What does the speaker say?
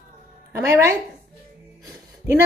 Am I right? Tingnan.